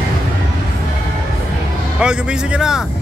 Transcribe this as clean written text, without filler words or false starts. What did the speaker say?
Oh, gumising ka na!